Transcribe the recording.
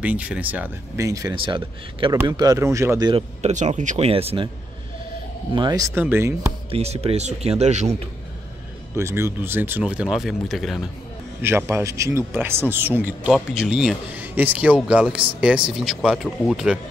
Bem diferenciada, bem diferenciada. Quebra bem o padrão geladeira tradicional que a gente conhece, né? Mas também tem esse preço que anda junto. 2.299 é muita grana. Já partindo para Samsung, top de linha, esse aqui é o Galaxy S24 Ultra.